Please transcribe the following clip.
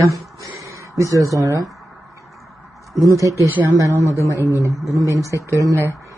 Bir süre sonra. Bunu tek yaşayan ben olmadığıma eminim. Bunun benim sektörümle